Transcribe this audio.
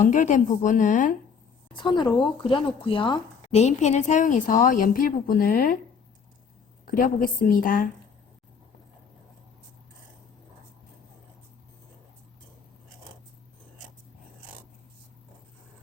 연결된 부분은 선으로 그려놓고요. 네임펜을 사용해서 연필 부분을 그려보겠습니다.